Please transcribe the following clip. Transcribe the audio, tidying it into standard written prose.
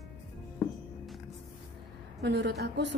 Menurut aku.